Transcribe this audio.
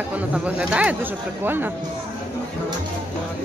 Так воно там виглядає, дуже прикольно.